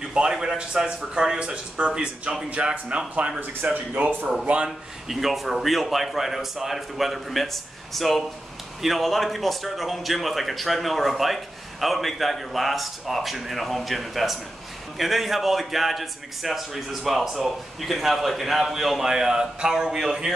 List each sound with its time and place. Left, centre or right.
0.0 s speech: centre
3.7 s speech: right
4.6 s speech: centre